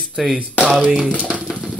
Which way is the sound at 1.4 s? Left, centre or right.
Centre.